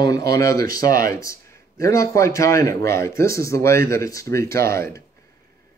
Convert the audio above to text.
On other sites, they're not quite tying it right. This is the way that it's to be tied.